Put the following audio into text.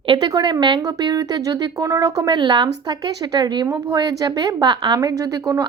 এতে করে ম্যাঙ্গো পিউরিতে যদি কোনো রকমের লাম্পস থাকে সেটা রিমুভ হয়ে যাবে, বা আমের যদি কোনো